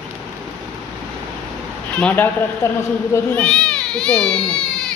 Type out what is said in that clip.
مان ڊاڪٽر اختر مسعود ٻڌو ٿي نه، اتي هيم.